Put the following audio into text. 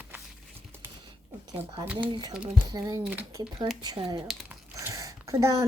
이렇게 반을 접었으면 이렇게 펼쳐요. 그 다음에.